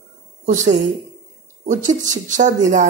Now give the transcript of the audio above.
उसे उचित शिक्षा दिला।